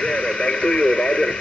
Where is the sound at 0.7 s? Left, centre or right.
Left.